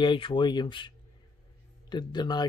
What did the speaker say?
H. Williams did the nice